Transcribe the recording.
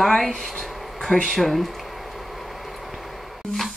Leicht köcheln.